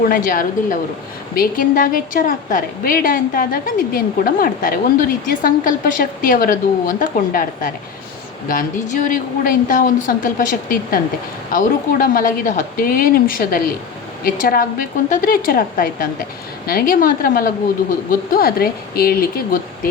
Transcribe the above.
ಜಾರುವುದಿಲ್ಲ ಅವರು. ಬೇಕೆಂದಾಗ ಎಚ್ಚರ ಆಗ್ತಾರೆ, ಬೇಡ ಅಂತಾದಾಗ ನಿದ್ದೆಯನ್ನು ಕೂಡ ಮಾಡ್ತಾರೆ. ಒಂದು ರೀತಿಯ ಸಂಕಲ್ಪ ಶಕ್ತಿ ಅವರದು ಅಂತ ಕೊಂಡಾಡ್ತಾರೆ. ಗಾಂಧೀಜಿಯವರಿಗೂ ಕೂಡ ಇಂತಹ ಒಂದು ಸಂಕಲ್ಪ ಶಕ್ತಿ ಇತ್ತಂತೆ. ಅವರು ಕೂಡ ಮಲಗಿದ 10 ನಿಮಿಷದಲ್ಲಿ ಎಚ್ಚರ ಆಗಬೇಕು ಅಂತಂದರೆ ಎಚ್ಚರ ಆಗ್ತಾ ಇತ್ತಂತೆ. ನನಗೆ ಮಾತ್ರ ಮಲಗುವುದು ಗೊತ್ತು, ಆದರೆ ಏಳಲಿಕ್ಕೆ ಗೊತ್ತೇ.